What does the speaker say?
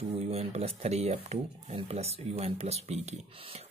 2 un plus 3 up to n plus un plus p की।